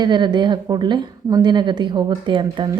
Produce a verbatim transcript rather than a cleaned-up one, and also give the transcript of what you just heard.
ದೇಹ ಕೂಡಲೇ ಮುಂದಿನ ಗತಿಗೆ ಹೋಗುತ್ತೆ ಅಂತಂದು.